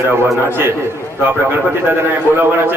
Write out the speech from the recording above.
આવવાના છે. તો આપણે ગણપતિ દાદાને બોલાવવાના છે.